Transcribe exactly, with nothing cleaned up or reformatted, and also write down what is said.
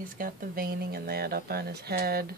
He's got the veining and that up on his head.